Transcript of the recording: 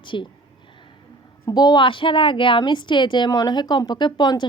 বউ আসার আগে আমি স্টেজে মনে হয় কমপক্ষে 50।